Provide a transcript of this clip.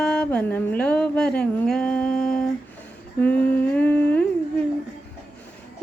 వనంలో వరంగా.